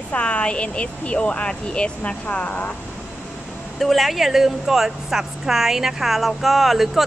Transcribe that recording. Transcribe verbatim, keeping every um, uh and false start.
S I N S P O R T S นะคะ ดูแล้วอย่าลืมกด subscribe นะคะแล้วก็หรือกด